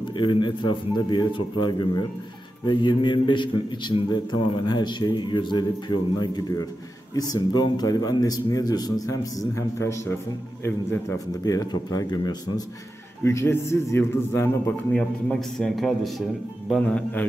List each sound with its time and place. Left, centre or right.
0.1 s a man's voice: centre